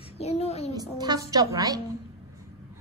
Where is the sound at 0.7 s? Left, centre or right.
Centre.